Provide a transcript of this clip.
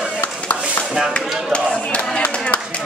Kathy Lindahl.